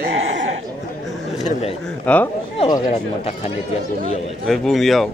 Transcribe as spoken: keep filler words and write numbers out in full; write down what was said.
خير بالعيد. ها؟ هو غير هذه المنطقة اللي ديال بوميه. غير بوميه.